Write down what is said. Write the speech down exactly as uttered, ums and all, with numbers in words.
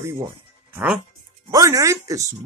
Everyone. Huh? My name is